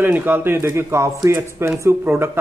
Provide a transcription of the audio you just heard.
निकालते हैं, देखिए काफी एक्सपेंसिव प्रोडक्ट।